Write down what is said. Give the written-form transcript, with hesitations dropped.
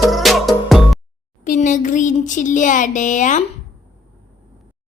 പിന്നെ green chilli add ചെയ്യാം.